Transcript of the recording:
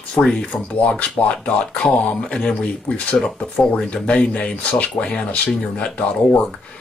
Free from blogspot.com, and then we've set up the forwarding domain name susquehannaseniornet.org.